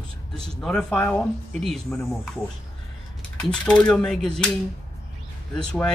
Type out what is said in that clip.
This is not a firearm, it is minimal force. Install your magazine this way.